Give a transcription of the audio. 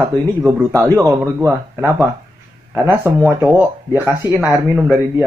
Satu ini juga brutal juga kalau menurut gua. Kenapa? Karena semua cowok dia kasihin air minum dari dia.